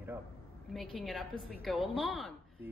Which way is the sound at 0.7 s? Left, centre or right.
Centre.